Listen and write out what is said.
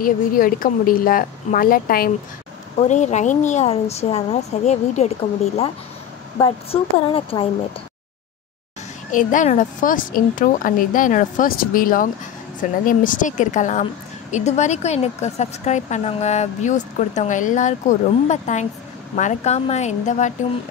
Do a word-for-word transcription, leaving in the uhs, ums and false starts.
Video எடுக்க முடியல, மழை டைம், ஒரே ரைனியாக இருந்துச்சு, அதனால் சரியாக வீடியோ எடுக்க முடியல. பட் சூப்பரான கிளைமேட். இதுதான் என்னோடய first intro and இதுதான் என்னோடய first vlog. So நிறைய மிஸ்டேக் இருக்கலாம். இது வரைக்கும் எனக்கு சப்ஸ்கிரைப் பண்ணவங்க, வியூஸ் கொடுத்தவங்க எல்லாருக்கும் ரொம்ப thanks. மறக்காமல் இந்த வாட்டியும்.